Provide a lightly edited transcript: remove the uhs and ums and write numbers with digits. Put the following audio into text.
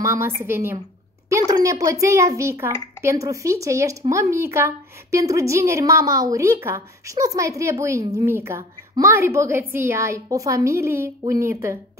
Mama să venim. Pentru nepoțeia Vica, pentru fiice ești mămica, pentru gineri mama Aurica și nu-ți mai trebuie nimica. Mare bogăție ai, o familie unită.